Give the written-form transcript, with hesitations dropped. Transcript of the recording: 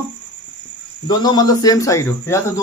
दोनों मतलब same side हो, या तो।